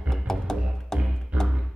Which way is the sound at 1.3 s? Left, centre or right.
Right.